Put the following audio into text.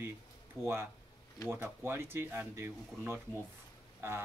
Poor water quality, and we could not move.